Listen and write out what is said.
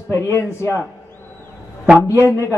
Experiencia también.